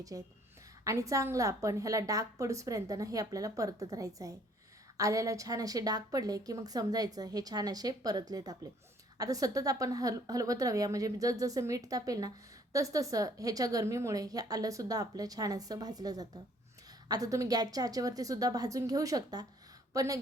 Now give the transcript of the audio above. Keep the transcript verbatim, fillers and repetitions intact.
आहेत आणि चांगलं आपण ह्याला डाग पडूसपर्यंत ना हे आपल्याला परतत राहायचं आहे. आल्याला छान असे डाग पडले की मग समजायचं हे छान असे परतलेत आपले. आता सतत आपण हल हलवत राहूया, म्हणजे जसजसं मीठ तापेल ना तसतसं ह्याच्या गरमीमुळे हे आलंसुद्धा आपलं छान असं भाजलं जातं. आता तुम्ही गॅसच्या आचेवरती सुद्धा भाजून घेऊ शकता, पण.